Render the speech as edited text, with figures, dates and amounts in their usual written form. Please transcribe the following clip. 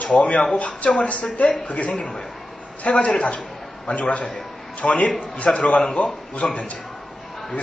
점유하고 확정을 했을 때 그게 생기는 거예요. 세 가지를 다 만족을 하셔야 돼요. 전입, 이사 들어가는 거, 우선 변제.